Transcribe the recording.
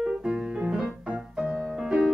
(no speech)